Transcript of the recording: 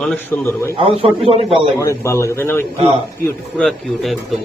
অনেক সুন্দর ভাই। আমার শর্ট পিস অনেক ভালো লাগে। অনেক ভালো লাগে, তাই না ভাই? কিউট, কিউট, পুরা কিউট একদম।